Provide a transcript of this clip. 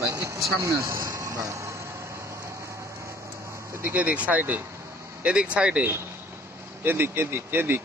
একটু সামনে আসো ভাই, এদিক এদিক সাইডে, এদিক সাইডে, এদিক এদিক এদিক।